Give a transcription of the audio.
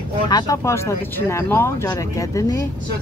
Heta paşda diçine mal careke dinê.